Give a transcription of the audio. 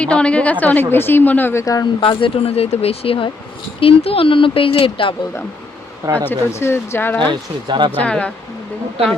এটা অনেকের কাছে অনেক বেশিই মনে হবে, কারণ বাজেট অনুযায়ী তো বেশি হয়, কিন্তু অন্যান্য পেজে এর ডাবল দাম। আচ্ছা, এটা হচ্ছে যারা। যারা। যারা।